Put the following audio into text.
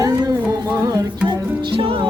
Umarken.